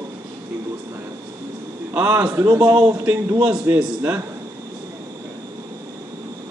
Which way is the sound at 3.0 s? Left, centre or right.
Right.